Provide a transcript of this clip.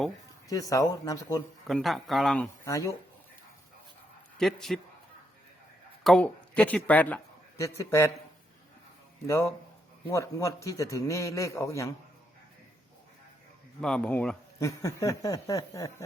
ชื่อเสานามสกุล กันทะกาลัง อายุ 79 78ละ 78เดี๋ยวงวดที่จะถึงนี่เลขออกอย่าง บ้าบ่ฮู้ละ